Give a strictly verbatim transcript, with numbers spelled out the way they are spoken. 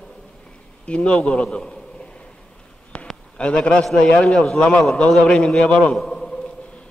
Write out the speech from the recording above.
и Новгородом, когда Красная Армия взломала долговременную оборону.